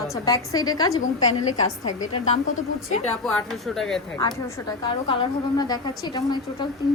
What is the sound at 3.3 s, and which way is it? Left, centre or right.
Speech, centre.